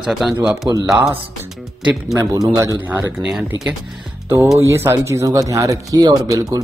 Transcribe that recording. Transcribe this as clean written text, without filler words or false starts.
चाहता हूँ जो आपको लास्ट टिप मैं बोलूंगा जो ध्यान रखने हैं, ठीक है। तो ये सारी चीजों का ध्यान रखिए और बिल्कुल।